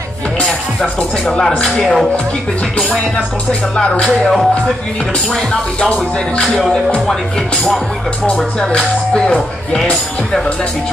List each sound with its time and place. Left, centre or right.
1.2 s speech: centre
3.7 s speech: left
4.1 s speech: centre
5.3 s speech: centre
8.5 s speech: centre